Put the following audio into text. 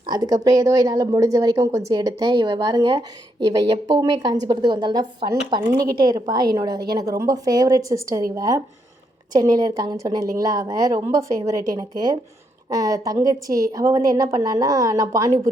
அதுக்கப்புறம் ஏதோ என்னால் முடிஞ்ச வரைக்கும் கொஞ்சம் எடுத்தேன். இவ பாருங்க, இவ எப்போவுமே காஞ்சிபுரத்துக்கு வந்தால்னா ஃபன் பண்ணிக்கிட்டே இருப்பாள். எனக்கு ரொம்ப ஃபேவரட் சிஸ்டர் இவ. சென்னையில் இருக்காங்கன்னு சொன்னேன் இல்லைங்களா, அவள் ரொம்ப ஃபேவரட் எனக்கு. தங்கச்சி அவள் வந்து என்ன பண்ணான்னா, நான் பானிபூரி.